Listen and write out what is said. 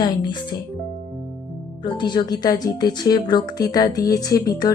যায়নি সে। প্রতিযোগিতা জিতেছে, বক্তৃতা দিয়েছে, বিতর্ক।